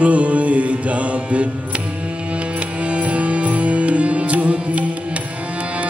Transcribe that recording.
রয়ে যাবে যদি।